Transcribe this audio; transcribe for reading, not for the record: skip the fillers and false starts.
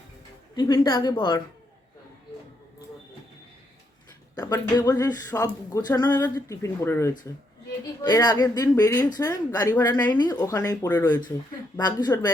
টিফিনটা আগে ভর, তারপর দেখবো যে সব গোছানো হয়ে গেছে, টিফিন পড়ে রয়েছে। এর আগের দিন বেরিয়েছে, গাড়ি ভাড়া নেয়নি, ওখানেই পড়ে রয়েছে। ভাগ্যিস ওর।